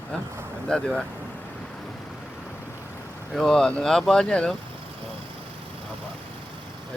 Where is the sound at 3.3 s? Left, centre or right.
Centre.